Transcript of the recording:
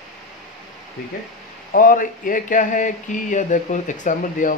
ठीक है। और ये क्या है कि यह देखो एग्जाम्पल दिया।